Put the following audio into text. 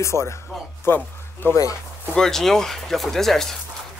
Fora. Vamos. Então vem. O gordinho já foi do exército.